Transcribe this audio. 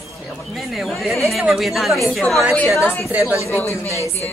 Ne, ne, u 11 informacija da su trebali biti u 10.